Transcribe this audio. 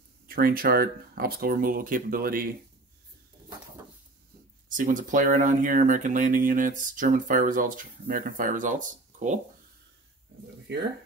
Terrain chart, obstacle removal capability, sequence of play right on here, American landing units, German fire results, American fire results. Cool. And over here.